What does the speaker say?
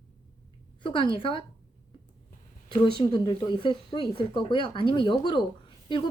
수강해서 들어오신 분들도 있을 수 있을 거고요. 아니면 역으로